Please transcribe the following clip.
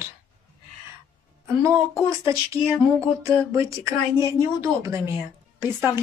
Но косточки могут быть крайне неудобными. Представляете?